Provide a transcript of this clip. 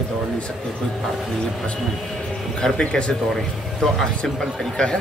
दौड़ नहीं सकते, कोई पार्क नहीं है पास में, तो घर पे कैसे दौड़ें? तो सिंपल तरीका है।